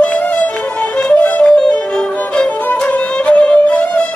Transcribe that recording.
(no speech)